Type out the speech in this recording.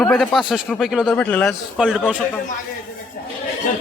रुपये ते 65 रुपये किलो दर भेटलेला आहे. क्वालिटी पाहू शकता.